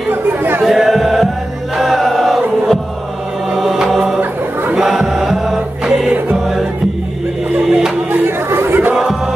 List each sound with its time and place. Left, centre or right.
0.1 s chatter: right
0.7 s chant: centre
3.5 s music: centre
4.7 s chant: centre
5.2 s mantra: centre
7.5 s music: centre
8.5 s crowd: right